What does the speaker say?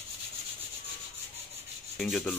យើងយកទៅ។